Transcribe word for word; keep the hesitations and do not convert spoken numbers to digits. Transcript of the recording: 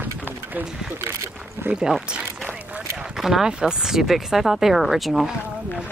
Rebuilt. Well, now I feel stupid because I thought they were original.